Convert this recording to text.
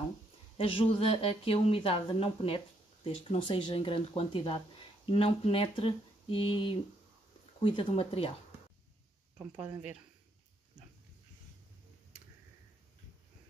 Ajuda a que a umidade não penetre, desde que não seja em grande quantidade, não penetre e cuida do material. Como podem ver.